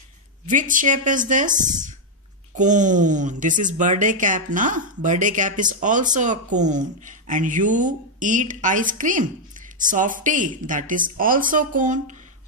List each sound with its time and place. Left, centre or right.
0.5 s speech: right